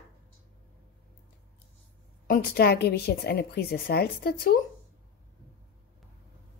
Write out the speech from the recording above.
Und da gebe ich jetzt eine Prise Salz dazu.